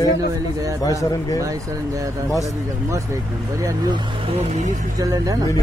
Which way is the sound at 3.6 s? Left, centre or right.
Centre.